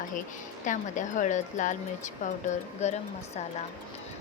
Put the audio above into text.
आहे. त्यामध्ये हळद, लाल मिरची पावडर, गरम मसाला.